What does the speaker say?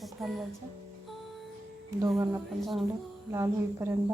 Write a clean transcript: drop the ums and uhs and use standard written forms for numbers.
हलवायचं दोघांना पण चांगलं लाल होईपर्यंत.